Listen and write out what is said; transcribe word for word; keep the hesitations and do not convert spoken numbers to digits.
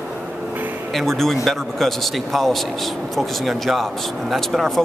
And we're doing better because of state policies, focusing on jobs. And that's been our focus.